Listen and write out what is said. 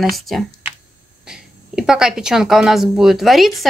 И пока печенка у нас будет вариться,